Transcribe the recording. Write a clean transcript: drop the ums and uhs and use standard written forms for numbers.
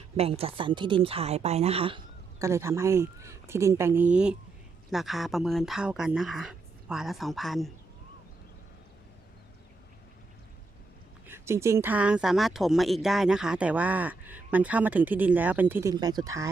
แบ่งจัดสรรที่ดินขายไปนะคะ ก็เลยทำให้ที่ดินแปลงนี้ ราคาประเมินเท่ากันนะคะวาละ2,000จริงๆทางสามารถถมมาอีกได้นะคะ แต่ว่ามันเข้ามาถึงที่ดินแล้วเป็นที่ดินแปลงสุดท้าย